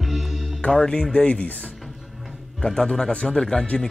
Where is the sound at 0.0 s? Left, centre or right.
Centre.